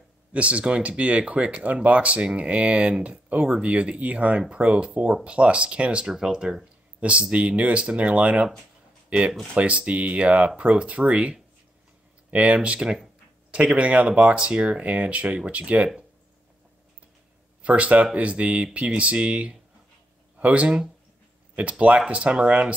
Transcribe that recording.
This is going to be a quick unboxing and overview of the Eheim Pro 4 Plus canister filter. This is the newest in their lineup. It replaced the Pro 3. And I'm just going to take everything out of the box here and show you what you get. First up is the PVC hosing. It's black this time around.